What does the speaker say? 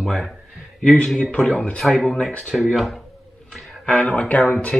Usually you'd put it on the table next to you, and I guarantee